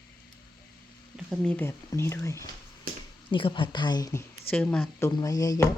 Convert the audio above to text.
แล้วก็มีแบบนี้ด้วย นี่ก็ผัดไทยนี่ซื้อมาตุนไว้เยอะๆ